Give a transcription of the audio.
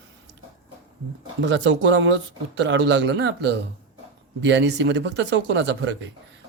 बघा, चौकोनामुळंच उत्तर अडू लागलं ना आपलं. बी आणि सीमध्ये फक्त चौकोनाचा फरक आहे.